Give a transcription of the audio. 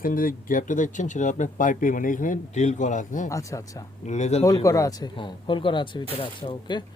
এখানে যে গ্যাপটা দেখছেন সেটা আপনার পাইপে, মানে এখানে ড্রিল করা আছে। হ্যাঁ। আচ্ছা আচ্ছা, লেজার হোল করা আছে। হ্যাঁ, হোল করা আছে ভিতরে। আচ্ছা, ওকে।